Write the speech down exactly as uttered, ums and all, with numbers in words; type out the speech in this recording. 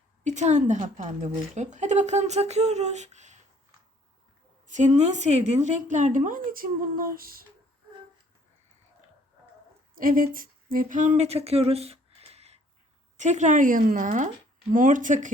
Bir tane daha pembe bulduk. Hadi bakalım takıyoruz. Senin en sevdiğin renkler değil mi anneciğim bunlar? Evet ve pembe takıyoruz. Tekrar yanına mor takıyoruz.